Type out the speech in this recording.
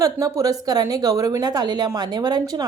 रत्न पुरस्काराने गौरविण्यात आलेल्या मान्यवरांची नावे.